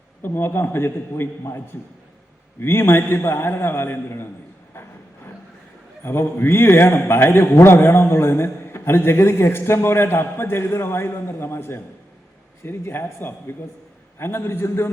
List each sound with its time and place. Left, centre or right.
0.2 s a man's voice: left
4.7 s a sound: left
6.0 s a man's voice: left